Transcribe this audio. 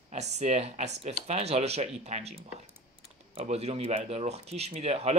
از 3 اسب F5، حالا شاه E5 این بار و بازی رو می‌بره، داره رخ کیش می‌ده. حالا.